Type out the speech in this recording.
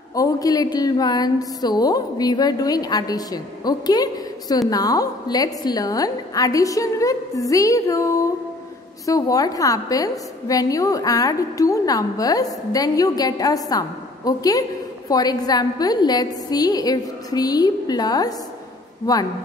Okay little ones, so we were doing addition. Okay, so now let's learn addition with 0. So what happens when you add two numbers, then you get a sum. Okay, for example, let's see if 3 plus 1.